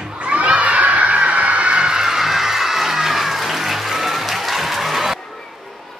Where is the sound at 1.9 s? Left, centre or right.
Centre.